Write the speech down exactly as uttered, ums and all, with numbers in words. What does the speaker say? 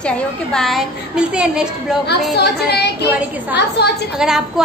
चाहिए। Okay bye, मिलते हैं नेक्स्ट ब्लॉग में सोच रहे हैं तिवारी के साथ। आप सोच अगर आपको।